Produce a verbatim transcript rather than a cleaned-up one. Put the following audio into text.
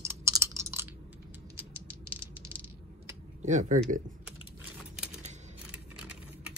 Yeah, very good.